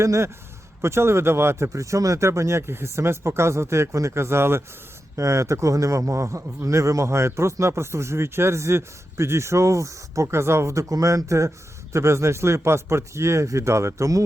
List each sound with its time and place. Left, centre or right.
0.0 s speech: right